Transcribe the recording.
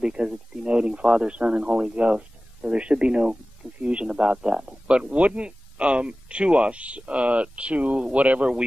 Because it's denoting Father, Son, and Holy Ghost. So there should be no confusion about that. But wouldn't to us, to whatever we